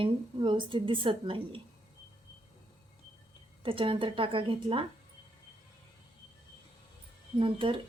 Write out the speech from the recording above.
व्यवस्थित दिसत नाही आहे. त्याच्यानंतर टाका घेतला, नंतर.